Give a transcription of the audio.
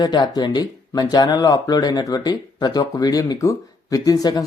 Tap చేయండి. మన ఛానల్లో అప్లోడ్ అయినటువంటి ప్రతి ఒక్క వీడియో మీకు విత్ ఇన్ seconds.